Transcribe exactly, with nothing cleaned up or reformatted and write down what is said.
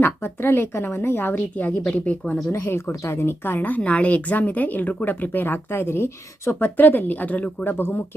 ಪತ್ರಲೇಖನವನ್ನು ಯಾವ ರೀತಿಯಾಗಿ ಬರಿಬೇಕು ಅನ್ನೋದನ್ನು ಹೇಳ್ಕೊಡ್ತಾ ಇದ್ದೀನಿ. ಕಾರಣ ನಾಳೆ ಎಕ್ಸಾಮ್ ಇದೆ, ಎಲ್ಲರೂ ಕೂಡ ಪ್ರಿಪೇರ್ ಆಗ್ತಾ ಇದ್ದೀರಿ. ಸೊ ಪತ್ರದಲ್ಲಿ ಅದರಲ್ಲೂ ಕೂಡ ಬಹುಮುಖ್ಯ.